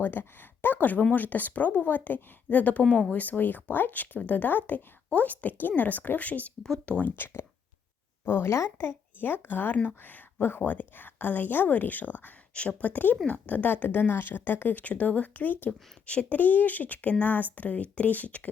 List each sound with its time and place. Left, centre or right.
0.0 s speech: left
8.2 s speech: left